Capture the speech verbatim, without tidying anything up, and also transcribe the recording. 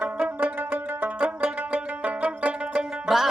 বা।